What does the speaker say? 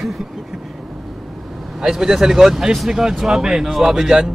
Ayos ba dyan sa likod? Ayos likod, suwabe. Okay na, Suwabe dyan.